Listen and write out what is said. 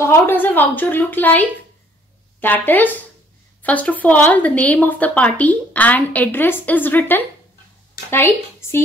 So how does a voucher look like? That is, first of all, the name of the party and address is written, right?